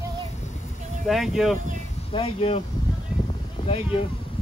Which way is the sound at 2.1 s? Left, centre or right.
Centre.